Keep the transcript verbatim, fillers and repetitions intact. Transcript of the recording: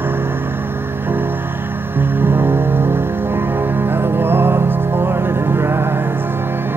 Now the water's torn and rising.